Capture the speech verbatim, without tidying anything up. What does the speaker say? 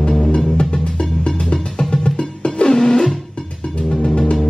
(no speech)